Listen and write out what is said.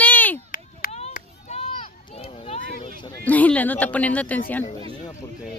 Ay, le no está poniendo atención. Porque.